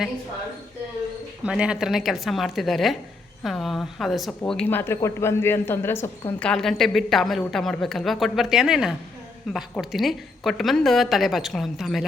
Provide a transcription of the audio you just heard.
ಮನೆ ಹತ್ರನೇ ಕೆಲಸ ಮಾಡ್ತಿದ್ದಾರೆ. ಅದು ಸ್ವಲ್ಪ ಹೋಗಿ ಮಾತ್ರೆ ಕೊಟ್ಟು ಬಂದ್ವಿ ಅಂತಂದರೆ ಸ್ವಲ್ಪ ಒಂದು ಕಾಲು ಗಂಟೆ ಬಿಟ್ಟು ಆಮೇಲೆ ಊಟ ಮಾಡಬೇಕಲ್ವ. ಕೊಟ್ಟು ಬರ್ತೀಯಾನೇನ? ಬಾ, ಕೊಡ್ತೀನಿ. ಕೊಟ್ಟು ಬಂದು ತಲೆ ಬಾಚ್ಕೊಳ್ಳೋಂತ ಆಮೇಲೆ.